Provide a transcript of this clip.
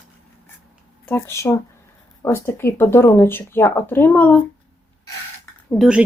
Так що ось такий подаруночок я отримала. Дуже